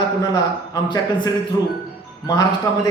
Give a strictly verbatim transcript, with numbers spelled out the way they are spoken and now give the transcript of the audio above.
कुणाला आमच्या consultancy through महाराष्ट्रामध्ये.